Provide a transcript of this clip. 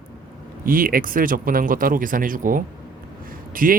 2x를 적분한 거 따로 계산해주고 뒤에.